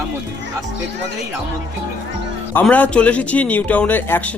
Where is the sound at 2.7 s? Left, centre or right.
Left.